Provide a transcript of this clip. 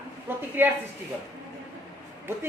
প্ৰতিক্ৰিয়াৰ সৃষ্টি কৰে। গতিকে।